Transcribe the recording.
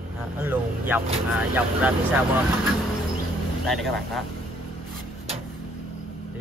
Nó luồn vòng ra phía sau bơm. Đây này các bạn đó.